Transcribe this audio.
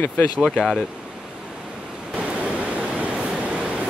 A fish look at it.